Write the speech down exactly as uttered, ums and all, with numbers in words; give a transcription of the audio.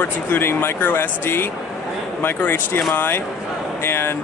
Including micro S D, micro H D M I, and